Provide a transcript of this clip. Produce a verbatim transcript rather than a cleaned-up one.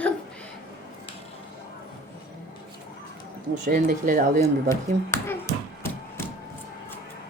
Şu elimdekileri alıyorum bir bakayım.